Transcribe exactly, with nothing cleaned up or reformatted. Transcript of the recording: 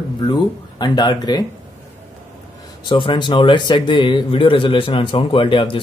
Blue and dark grey. So friends, now let's check the video resolution and sound quality of this.